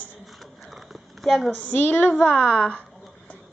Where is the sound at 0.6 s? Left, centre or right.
Centre.